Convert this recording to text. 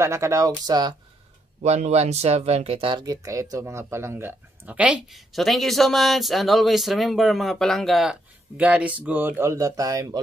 Nakadaog sa 117 kay target kay ito, mga palangga. Okay? So thank you so much and always remember, mga palangga, God is good all the time.